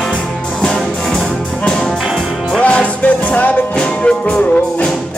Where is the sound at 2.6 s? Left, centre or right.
Left.